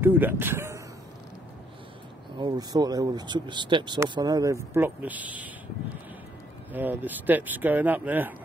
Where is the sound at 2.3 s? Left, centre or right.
Centre.